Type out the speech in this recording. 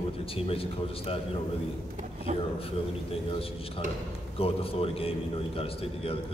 With your teammates and coaching staff, you don't really hear or feel anything else. You just kind of go with the flow of the game. You know, you got to stick together.